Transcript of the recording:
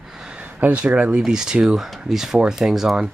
I just figured I'd leave these four things on.